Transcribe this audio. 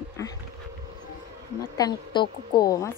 อะ มาแต่งตัวโกโก้มา